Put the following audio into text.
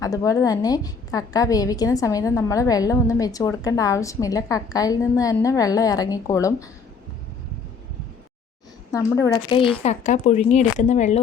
അതുപോലെ തന്നെ കക്ക വേവിക്കുന്ന സമയത്ത് നമ്മൾ വെള്ളമൊന്നും വെച്ച് കൊടുക്കേണ്ട ആവശ്യമില്ല. കക്കയിൽ നിന്ന് തന്നെ വെള്ളം ഇറങ്ങിക്കോളും. നമ്മുടെ ഇവിടെയൊക്കെ ഈ കക്ക പുഴുങ്ങിയെടുക്കുന്ന വെള്ളം.